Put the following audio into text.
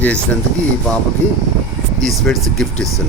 చేసినందుకు ఈ పాపకి ఈ స్పెట్స్ గిఫ్ట్ ఇస్తున్నాను.